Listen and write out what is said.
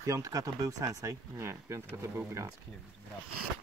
Piątka to był Sensei. Nie, piątka to był Grab. Mickiewicz, Grab.